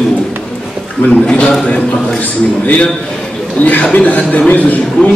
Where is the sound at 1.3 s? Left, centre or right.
Centre.